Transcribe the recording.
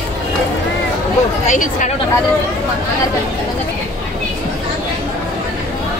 Rails నడవడం రాదు.